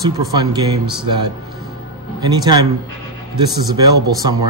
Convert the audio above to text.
Super fun games that anytime this is available somewhere,